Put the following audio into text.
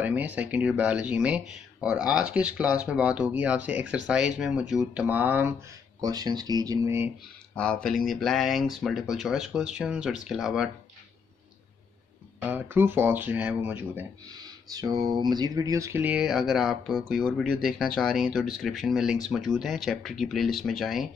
में second year biology में। और आज के इस क्लास में बात होगी आपसे एक्सरसाइज में मौजूद तमाम क्वेश्चंस की, जिनमें filling the blanks, multiple choice questions और इसके अलावा ट्रू फॉल्स जो हैं वो मौजूद हैं। सो मज़ीद वीडियोस के लिए अगर आप कोई और वीडियो देखना चाह रहे हैं तो डिस्क्रिप्शन में लिंक्स मौजूद हैं, चैप्टर की प्लेलिस्ट में जाएं।